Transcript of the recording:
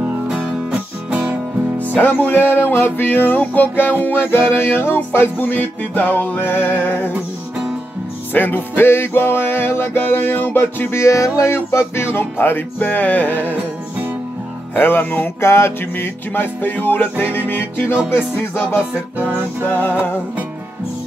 Se a mulher é um avião, qualquer um é garanhão, faz bonito e dá olé. Sendo feio igual a ela, garanhão bate biela e o pavio não para em pé. Ela nunca admite, mas feiura tem limite, não precisava ser tanta.